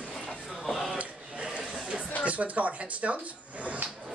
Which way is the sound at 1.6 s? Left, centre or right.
Right.